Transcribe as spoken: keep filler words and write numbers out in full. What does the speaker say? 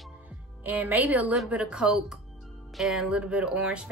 And maybe a little bit of Coke and a little bit of orange.